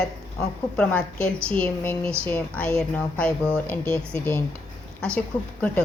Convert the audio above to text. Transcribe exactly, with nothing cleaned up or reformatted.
खूप प्रमाणात calcium, magnesium, iron, fibre, antioxidant असे खूप घटक.